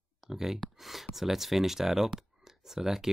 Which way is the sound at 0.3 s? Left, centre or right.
Centre.